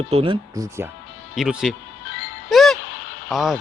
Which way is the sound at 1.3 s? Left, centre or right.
Centre.